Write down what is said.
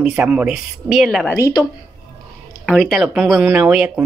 Mis amores, bien lavadito. Ahorita lo pongo en una olla con